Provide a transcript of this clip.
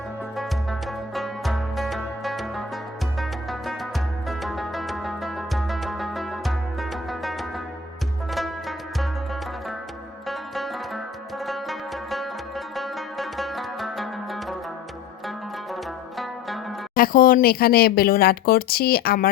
এখন এখানে balloon art করছি। আমার।